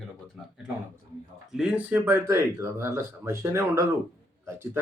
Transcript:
గెలవబోతున్నారు. ఎట్లా ఉండబోతుంది మీ హవా? క్లీన్ స్వీప్ అయితే దాంట్లో సమస్యనే ఉండదు ఖచ్చితంగా.